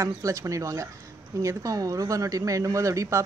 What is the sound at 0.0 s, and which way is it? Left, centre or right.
A woman's voice, right.